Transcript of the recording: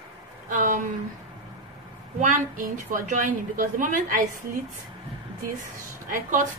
1 inch for joining, because the moment I slit this, I cut.